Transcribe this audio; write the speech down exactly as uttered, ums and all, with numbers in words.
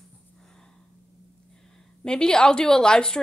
Maybe I'll do a live stream.